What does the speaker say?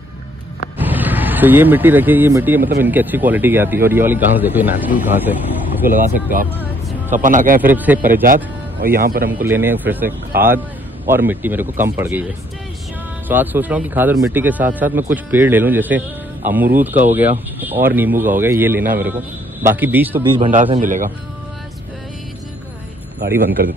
तो ये मिट्टी रखिए, ये मिट्टी मतलब इनकी अच्छी क्वालिटी की आती है। और ये वाली घास देखो, ये नेचुरल घास है, इसको लगा सकते हो आप। तो अपन आ गए फिर से परिजात, और यहाँ पर हमको लेने हैं फिर से खाद और मिट्टी मेरे को कम पड़ गई है। तो आज सोच रहा हूँ कि खाद और मिट्टी के साथ साथ मैं कुछ पेड़ ले लूँ, जैसे अमरूद का हो गया और नींबू का हो गया, ये लेना मेरे को। बाकी बीज तो बीज भंडार से मिलेगा। गाड़ी बंद कर देता।